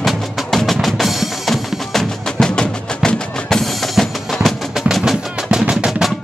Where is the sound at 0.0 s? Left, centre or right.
Centre.